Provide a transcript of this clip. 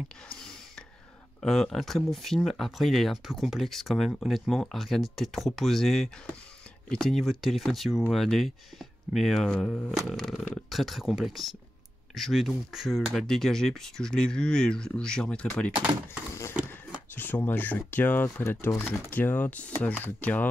Un très bon film, après il est un peu complexe quand même, honnêtement, à regarder peut-être trop posé. Éteignez votre téléphone si vous regardez, mais très très complexe. Je vais donc la dégager puisque je l'ai vu et j'y remettrai pas les pieds. Ce sur ma je garde, Predator je garde, ça je garde.